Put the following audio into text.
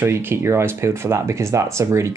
Sure you keep your eyes peeled for that, because that's a really